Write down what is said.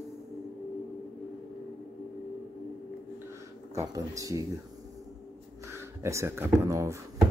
Capa antiga. Essa é a capa nova.